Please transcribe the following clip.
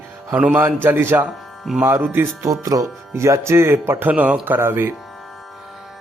हनुमान चालिसा, मारुती स्तोत्र याचे पठन करावे.